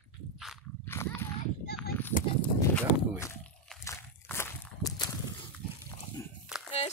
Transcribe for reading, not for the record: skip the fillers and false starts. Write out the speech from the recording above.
Já foi.